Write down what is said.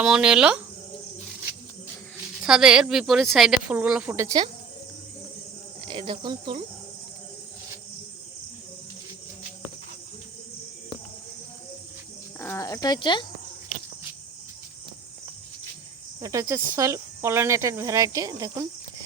এমন এলো, ছাদের বিপরীত সাইডে ফুলগুলো ফুটেছে। এই দেখুন ফুল। এটা হচ্ছে soil pollinated variety. দেখুন।